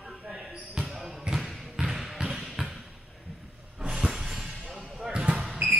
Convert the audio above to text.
Serve.